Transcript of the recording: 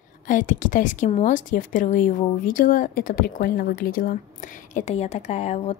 А это китайский мост, я впервые его увидела, это прикольно выглядело. Это я такая вот.